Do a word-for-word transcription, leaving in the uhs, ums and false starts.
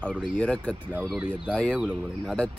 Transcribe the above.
அவருடைய இரக்கத்தில், அவருடைய தயவில் உங்களை நடத்தி.